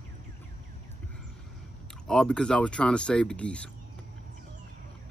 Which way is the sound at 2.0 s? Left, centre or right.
Centre.